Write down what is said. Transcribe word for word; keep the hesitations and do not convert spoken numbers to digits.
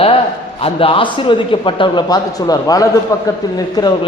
அந்த ஆசீர்வதிக்கப்பட்டவர்களை பார்த்து சொல்வார், வலது பக்கத்தில் நிற்கிறவர்களை.